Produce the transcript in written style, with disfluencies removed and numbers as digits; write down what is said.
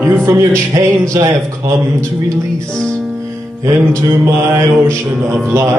You from your chains I have come to release into my ocean of life.